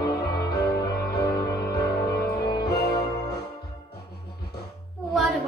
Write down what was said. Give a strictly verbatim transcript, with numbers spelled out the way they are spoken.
What do